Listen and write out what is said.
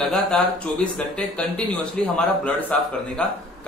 लगातार 24 घंटे कंटिन्यूअसली हमारा ब्लड साफ करने का।